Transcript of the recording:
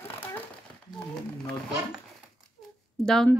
No, down. Down.